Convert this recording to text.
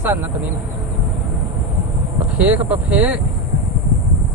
สั้นนะตัวนี้นะ ประเพครับประเพ